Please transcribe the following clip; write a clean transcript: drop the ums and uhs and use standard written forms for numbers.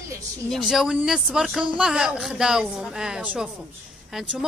منين جاو الناس تبارك الله خداوهم. شوفوا هانتوما.